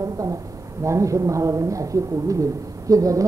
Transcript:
करताना ज्ञानेश्वर महाराजांनी अशी एक ओवी लिहिली की जगण्या.